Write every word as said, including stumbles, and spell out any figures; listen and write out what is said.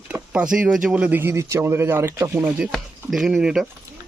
পাশেই রয়েছে বলে দেখিয়ে দিচ্ছি। আমাদের কাছে আরেকটা ফোন আছে, দেখে নিন এটা।